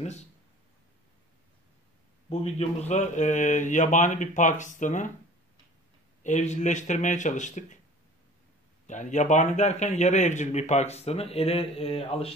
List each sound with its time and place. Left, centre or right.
2.2 s a man's voice: left
6.2 s a man's voice: left
8.8 s a man's voice: left